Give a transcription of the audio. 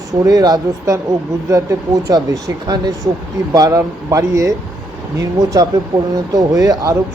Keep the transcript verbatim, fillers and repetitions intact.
সরে রাজস্থান ও গুজরাটে পৌঁছাবে। সেখানে শক্তি বাড়িয়ে নিম্নচাপে পরিণত হয়ে আরব।